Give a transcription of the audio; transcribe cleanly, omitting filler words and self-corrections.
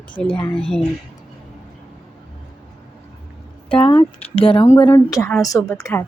घेतलेल्या आहेत. त्या गरम गरम चहासोबत खात.